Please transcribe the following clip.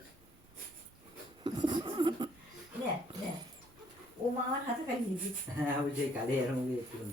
নে নে, ও মা আমার হাতে খাইয়ে দিবি। হ্যাঁ, ওই যে কালে এরকম একটু।